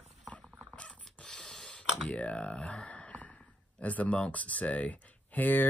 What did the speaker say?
Yeah. As the monks say, hair.